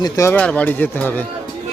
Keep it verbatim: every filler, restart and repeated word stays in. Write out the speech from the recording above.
নিতে হবে আর বাড়ি যেতে হবে।